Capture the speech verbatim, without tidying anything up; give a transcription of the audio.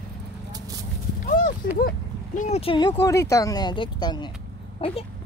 あー、すごい。りんごちゃんよく降りたね。できたね。おいで。